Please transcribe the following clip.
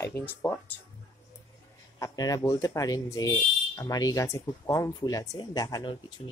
5 inch পট। আপনারা বলতে পারেন যে আমার এই গাছে খুব কম ফুল আছে, দেখানোর কিছু নেই।